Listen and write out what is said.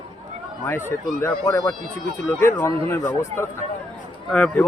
মায়ের সেতুল দেওয়ার পর এবার কিছু কিছু লোকের রন্ধনের ব্যবস্থা থাকে।